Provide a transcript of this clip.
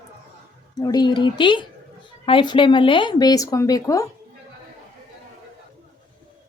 ನೋಡಿ, ಈ ರೀತಿ ಹೈ ಫ್ಲೇಮಲ್ಲೇ ಬೇಯಿಸ್ಕೊಬೇಕು.